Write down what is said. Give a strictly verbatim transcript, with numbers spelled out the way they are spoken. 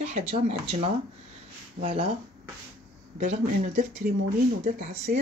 حاجة معجنه. Voilà، بالرغم انه درت trimoline ودرت عصير.